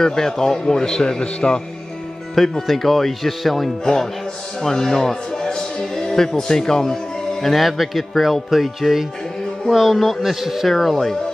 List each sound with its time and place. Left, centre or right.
0.0 s a man's voice: centre
2.6 s speech: centre
3.8 s a man's voice: centre
5.5 s music: centre
7.4 s speech: centre